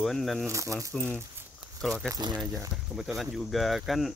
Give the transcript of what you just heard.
Dan langsung ke lokasinya aja. Kebetulan juga kan.